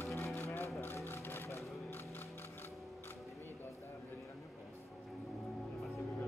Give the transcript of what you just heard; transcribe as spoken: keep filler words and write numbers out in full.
Di merda, lì, bello lì. Venire al mio posto. Ma se.